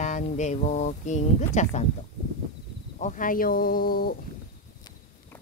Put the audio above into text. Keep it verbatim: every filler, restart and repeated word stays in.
んでウォーキング茶さんと。おはよう。